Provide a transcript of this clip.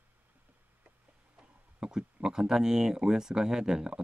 뭐 간단히 OS가 해야 될.